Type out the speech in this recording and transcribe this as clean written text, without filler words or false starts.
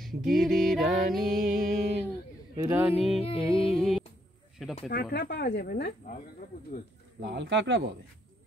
গিরি রানী রানী এই সেটা পেতে পারো। কাঁকড়া পাওয়া যাবে না? লাল কাঁকড়া পাবে।